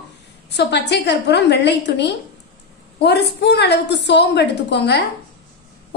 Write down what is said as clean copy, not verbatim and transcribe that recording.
So பச்சை கற்பூரம், வெள்ளை துணி, ஒரு ஸ்பூன் அளவுக்கு சோம்பு எடுத்துக்கோங்க.